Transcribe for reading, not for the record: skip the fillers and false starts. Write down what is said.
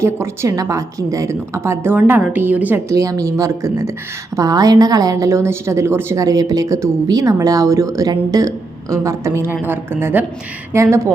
കുറച്ച് എണ്ണ ബാക്കിയുണ്ടായിരുന്നു. അപ്പോൾ അതുകൊണ്ടാണ് കേട്ടോ ഈ ഒരു ചട്ടിയിൽ ഞാൻ മീൻ വറുക്കുന്നത്. അപ്പോൾ ആ എണ്ണ കളയണ്ടല്ലോ എന്ന് വെച്ചിട്ട് അതിൽ കുറച്ച് കറിവേപ്പിലയൊക്കെ തൂവി നമ്മൾ ആ ഒരു 2 വറുത്ത മീനാണ് വറുക്കുന്നത്. ഞാനിന്ന്.